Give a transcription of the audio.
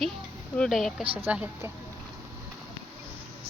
कुरडया कशा झाल्या त्या.